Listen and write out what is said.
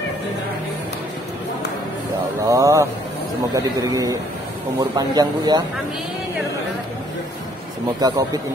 Ya Allah, semoga diberi umur panjang, Bu, ya. Amin ya rabbal alamin. Semoga Covid ini.